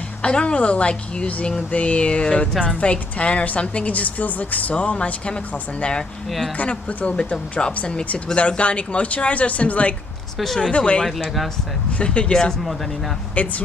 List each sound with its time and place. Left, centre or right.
0.2 s a woman's voice: left
6.5 s a woman's voice: left
7.2 s a woman's voice: left
12.0 s a woman's voice: left
13.3 s a woman's voice: left